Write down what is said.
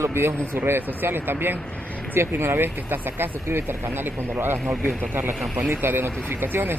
Los videos en sus redes sociales también. Si es primera vez que estás acá, suscríbete al canal y cuando lo hagas no olvides tocar la campanita de notificaciones.